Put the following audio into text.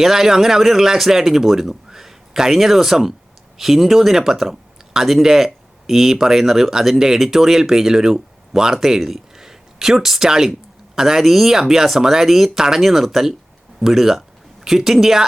ഏതായാലും അങ്ങനെ അവർ റിലാക്സ്ഡ് ആയിട്ട് ഇങ്ങ് പോരുന്നു. കഴിഞ്ഞ ദിവസം ഹിന്ദു ദിനപത്രം അതിന്റെ ഈ പറയുന്ന അതിന്റെ എഡിറ്റോറിയൽ പേജിലൊരു വാർത്ത എഴുതി, ക്വിറ്റ് സ്റ്റാളിംഗ്, അതായത് ഈ അഭ്യാസം, അതായത് ഈ തടഞ്ഞു നിർത്തൽ വിടുക, ക്വിറ്റ് ഇന്ത്യ.